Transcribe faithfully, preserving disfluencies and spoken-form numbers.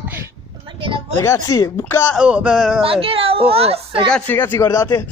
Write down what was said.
Ma che la Ragazzi, buca... Oh, beh, beh, beh. Ma che la Oh, oh. Ragazzi, ragazzi, guardate.